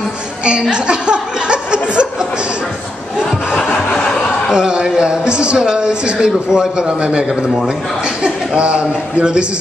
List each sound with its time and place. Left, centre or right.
0.5 s speech: right
4.5 s a man's voice: centre